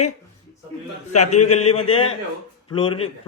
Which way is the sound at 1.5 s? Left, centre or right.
Left.